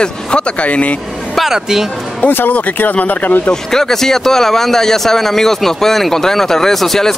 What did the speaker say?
JKN, para ti. Un saludo que quieras mandar, canalito. Creo que sí, a toda la banda, ya saben, amigos, nos pueden encontrar en nuestras redes sociales.